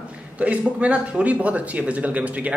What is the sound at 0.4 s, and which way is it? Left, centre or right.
A man's voice, right.